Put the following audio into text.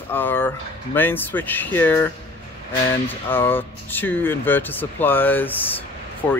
Our main switch here and our two inverter supplies for